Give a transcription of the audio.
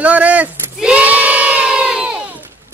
Colores? ¡Sí!